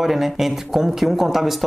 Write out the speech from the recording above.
né? Entre como que um contava a história.